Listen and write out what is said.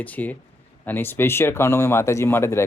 છીએ અને સ્પેશિયલ ખાણું મેં માતાજી માટે જ.